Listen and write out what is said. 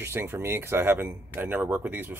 Interesting for me because I never worked with these before.